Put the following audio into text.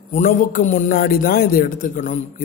உணவுக்கு முன்னாடி தான் இதை எடுத்துக்கணும்.